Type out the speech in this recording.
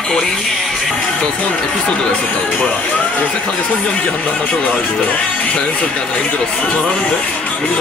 저 손 에피소드가 있었다고. 뭐야? 어색하게 손 연기한다 하셔가지고 자연스럽게 하느라 힘들었어. 잘하는데?